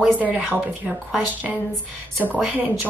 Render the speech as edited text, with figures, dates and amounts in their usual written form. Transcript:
Always there to help if you have questions. So go ahead and join.